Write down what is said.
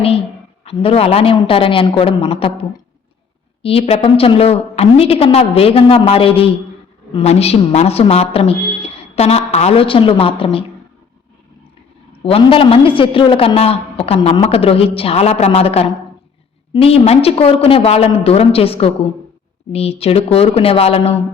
అందరూ అలానే ఉంటారని అనుకోవడం మన తప్పు. ఈ ప్రపంచంలో అన్నిటికన్నా వేగంగా మారేది మనిషి మనసు మాత్రమే, తన ఆలోచనలు మాత్రమే. వందల మంది శత్రువుల కన్నా ఒక నమ్మక ద్రోహి చాలా ప్రమాదకరం. నీ మంచి కోరుకునే వాళ్లను దూరం చేసుకోకు, నీ చెడు కోరుకునే వాళ్ళను.